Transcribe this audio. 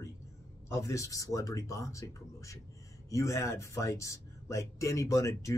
Of this celebrity boxing promotion. You had fights like Denny Bonaduce